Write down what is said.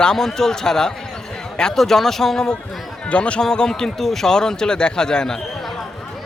গ্রাম অঞ্চল ছাড়া এত জনসমাগম কিন্তু শহর অঞ্চলে দেখা যায় না।